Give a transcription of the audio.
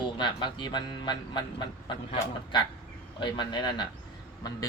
กนะบางทีมันเจาะมันกัดเอ้ยมันไอ้นั่นอ่ะ มันดึง